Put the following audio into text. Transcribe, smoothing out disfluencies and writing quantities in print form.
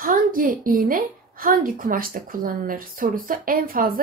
Hangi iğne hangi kumaşta kullanılır sorusu en fazla.